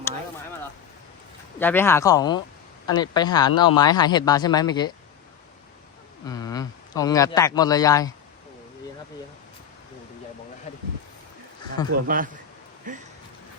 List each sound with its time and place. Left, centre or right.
1.5 s a man's voice: centre
6.2 s a man's voice: centre
11.9 s speech: right